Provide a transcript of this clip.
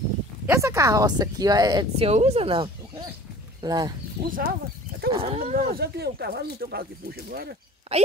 E essa carroça aqui, ó, o senhor usa ou não? O quê? Lá. Usava. Até usava, não, só que o cavalo não tem o cavalo que puxa agora. Aí.